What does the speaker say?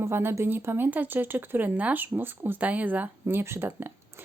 By nie pamiętać rzeczy, które nasz mózg uznaje za nieprzydatne.